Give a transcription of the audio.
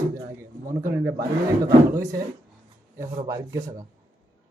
আগে মনে করেন এটা বাড়ির মধ্যে একটা ঝামেলা হয়েছে, এরপরে বাড়িতে গেছে গা।